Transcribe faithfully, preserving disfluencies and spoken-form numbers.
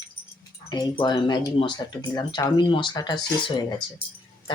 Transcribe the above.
এই ম্যাজিক মশলা একটু দিলাম। চাউমিন মশলাটা শেষ হয়ে গেছে।